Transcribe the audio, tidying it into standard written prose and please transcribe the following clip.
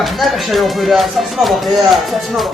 Nə qəşəng oxuyur ya, səsinə bax ya, səsinə bax.